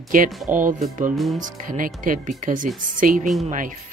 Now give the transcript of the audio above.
Get all the balloons connected because it's saving my